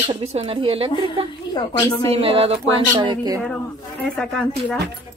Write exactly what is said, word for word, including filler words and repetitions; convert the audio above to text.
Servicio de energía eléctrica. Y sí me he dado cuenta de que esa cantidad.